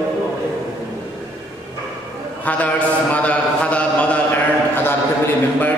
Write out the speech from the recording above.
Father, mother and other family members.